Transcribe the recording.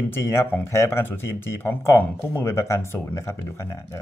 นะครับของแท้ประกันศูนย์ CMG พร้อมกล่องคู่มือเป็นประกันศูนย์นะครับไปดูขนาด